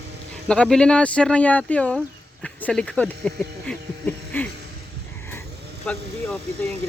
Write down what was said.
Nakabili na sir ng yate oh. Sa likod. Pag di off, ito yung